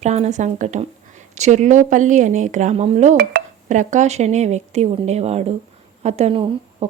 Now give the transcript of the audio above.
ప్రాణ సంకటం. చెర్లోపల్లి అనే గ్రామంలో ప్రకాష్ అనే వ్యక్తి ఉండేవాడు. అతను.